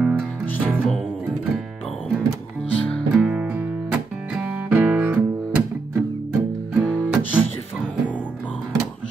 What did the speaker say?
Stiff old bones. Stiff old bones.